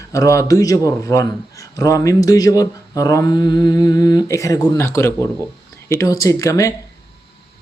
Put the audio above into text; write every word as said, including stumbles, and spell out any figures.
র দুই জবর রন, র মিম দুই জবর রম, এখানে গুন্নাহ করে পড়ব। এটা হচ্ছে ঈদগামে।